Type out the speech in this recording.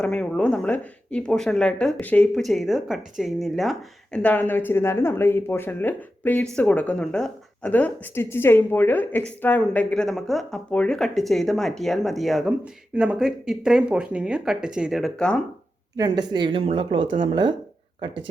മാത്രമേ ഉള്ളൂ. നമ്മൾ ഈ പോർഷനിലായിട്ട് ഷേപ്പ് ചെയ്ത് കട്ട് ചെയ്യുന്നില്ല. എന്താണെന്ന് വെച്ചിരുന്നാൽ നമ്മൾ ഈ പോർഷനിൽ പ്ലീറ്റ്സ് കൊടുക്കുന്നുണ്ട്. അത് സ്റ്റിച്ച് ചെയ്യുമ്പോൾ എക്സ്ട്രാ ഉണ്ടെങ്കിൽ നമുക്ക് അപ്പോൾ കട്ട് ചെയ്ത് മാറ്റിയാൽ മതിയാകും. നമുക്ക് ഇത്രയും പോർഷനിങ് കട്ട് ചെയ്തെടുക്കാം. രണ്ട് സ്ലീവിലുമുള്ള ക്ലോത്ത് നമ്മൾ കട്ട്.